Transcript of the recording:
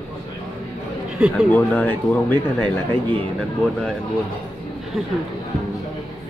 Anh Buôn ơi, tôi không biết cái này là cái gì, anh Buôn ơi, anh Buôn. Ừ.